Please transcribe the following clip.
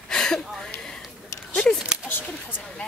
What is?